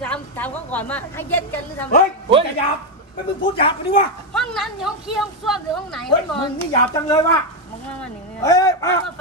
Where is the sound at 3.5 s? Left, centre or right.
Centre.